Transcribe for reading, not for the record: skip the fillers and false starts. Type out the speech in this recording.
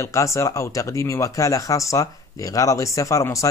القاصر أو تقديم وكالة خاصة لغرض السفر.